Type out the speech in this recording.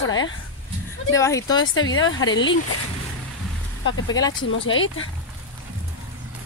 Por allá. Debajito de este video dejaré el link para que peguen la chismoseadita.